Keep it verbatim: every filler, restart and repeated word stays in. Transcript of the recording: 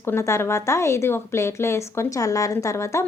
తర్వాత ఇది ఒక ప్లేట్లో వేసుకొని చల్లారిన తర్వాత.